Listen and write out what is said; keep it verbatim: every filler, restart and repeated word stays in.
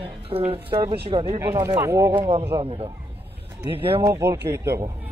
그 짧은 시간 일 분 안에 오억 원 감사합니다. 이게 뭐 볼 게 있다고.